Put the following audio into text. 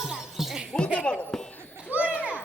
கூத்த பார்க்க.